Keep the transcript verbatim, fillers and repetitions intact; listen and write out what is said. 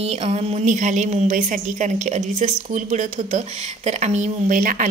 मी निघाले मुंबईसाठी, कारण की अद्वीचं स्कूल बुडत होतं, तर आम्ही मुंबईला आलो.